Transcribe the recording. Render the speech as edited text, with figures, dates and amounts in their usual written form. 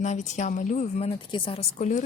Навіть я малюю, в мене такі зараз кольори.